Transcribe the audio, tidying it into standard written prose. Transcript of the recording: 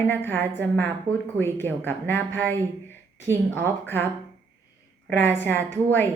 นะคะจะมาพูดคุยเกี่ยวกับหน้าไพ่ King of Cup ราชาถ้วย